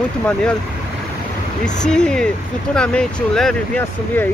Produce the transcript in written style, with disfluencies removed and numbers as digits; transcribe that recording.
Muito maneiro. E se futuramente o Leve vir assumir aí,